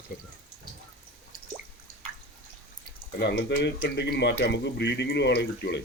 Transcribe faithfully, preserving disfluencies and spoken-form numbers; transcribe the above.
അല്ല, അങ്ങനത്തെ ഒക്കെ ഉണ്ടെങ്കിൽ മാറ്റാം നമുക്ക്. ബ്രീഡിങ്ങിനും ആണെങ്കിൽ കുട്ടികളെ.